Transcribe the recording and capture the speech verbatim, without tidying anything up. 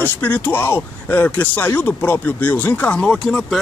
Espiritual, é, que saiu do próprio Deus, encarnou aqui na Terra.